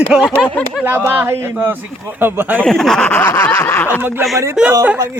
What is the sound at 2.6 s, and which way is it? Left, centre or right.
Speech, centre.